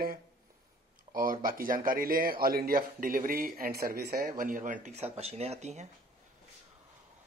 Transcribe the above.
और बाकी जानकारी लें। All India delivery and service है, 1 ईयर वारंटी के साथ मशीनें आती हैं।